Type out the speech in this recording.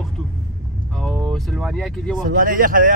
او سلوانیا کې دی وخت. سلوانیا یخه.